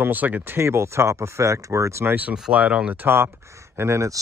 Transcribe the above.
Almost like a tabletop effect where it's nice and flat on the top and then it